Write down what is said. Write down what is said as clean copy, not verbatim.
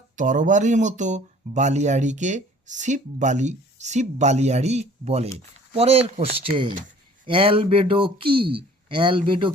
তরবারির মতো বালিয়াড়িকে ছিপ বালিয়াড়ি বলে। পরের কোশ্চেন, অ্যালবেডো কি? অ্যালবেডো।